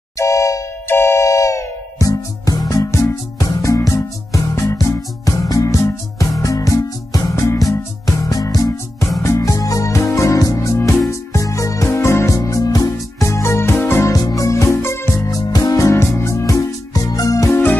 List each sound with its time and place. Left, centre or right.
0.2 s music: left
14.1 s music: left
15.3 s music: left